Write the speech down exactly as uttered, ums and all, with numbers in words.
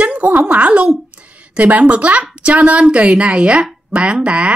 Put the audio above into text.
Cũng không mở luôn. Thì bạn bực lắm. Cho nên kỳ này á, bạn đã.